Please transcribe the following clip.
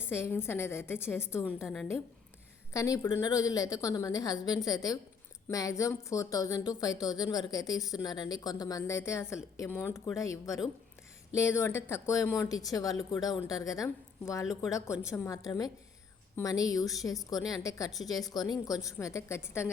Savings అనేది అయితే చేస్తూ ఉంటానండి. కానీ ఇప్పుడున్న రోజుల్లో అయితే కొంతమంది హస్బెండ్స్ అయితే మ్యాక్సిమం 4000 to 5000 వరకు అయితే ఇస్తున్నారండి. కొంతమంది అయితే అసలు అమౌంట్ కూడా ఇవ్వరు. లేదు అంటే తక్కువ అమౌంట్ ఇచ్చే వాళ్ళు కూడా ఉంటారు కదా, వాళ్ళు కూడా కొంచెం మాత్రమే మనీ యూజ్ చేసుకొని, అంటే ఖర్చు చేసుకొని ఇంకొంచెం అయితే ఖచ్చితంగా.